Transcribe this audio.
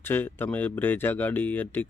છે. તમે બ્રેઝા ગાડી, એર્ટિગા.